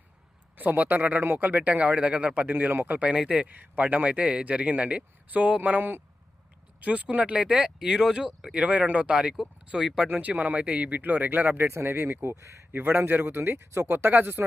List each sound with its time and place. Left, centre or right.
0.5 s a man's voice: right
2.5 s speech: right
3.0 s a man's voice: centre
3.4 s a man's voice: right; by 8.3 s centre
8.5 s a man's voice: right
9.7 s speech: centre
10.1 s speech: right
11.7 s speech: right
12.7 s speech: right
13.7 s speech: right
13.9 s speech: right